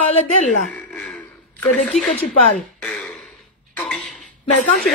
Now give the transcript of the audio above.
Parles d'elle là. C'est de qui que tu parles? Toby. Mais quand tu